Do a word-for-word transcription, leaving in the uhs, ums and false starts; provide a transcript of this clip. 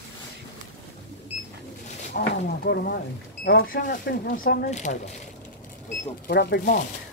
Oh my God almighty. Oh, I've shown that thing from some newspaper. Which one? With that big march.